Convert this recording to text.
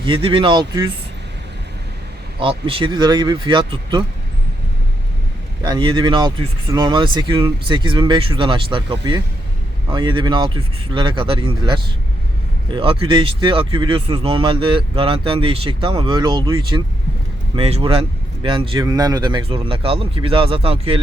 7667 lira gibi bir fiyat tuttu. Yani 7600 küsür, normalde 8500'den açtılar kapıyı. Ama 7600 küsürlere kadar indiler. Akü değişti. Akü biliyorsunuz normalde garantiden değişecekti ama böyle olduğu için mecburen ben cebimden ödemek zorunda kaldım ki bir daha zaten aküyü.